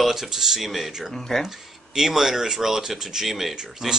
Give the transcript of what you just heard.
Relative to C major. Okay. E minor is relative to G major. These